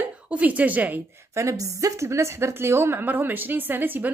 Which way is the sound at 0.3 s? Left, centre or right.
Right.